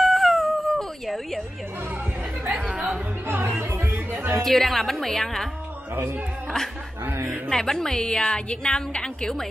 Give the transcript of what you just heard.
Dữ dữ dữ. Chiêu đang làm bánh mì ăn hả? Ừ. Này bánh mì Việt Nam ăn kiểu Mỹ.